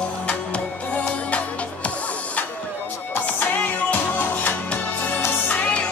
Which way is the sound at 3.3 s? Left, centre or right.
Left.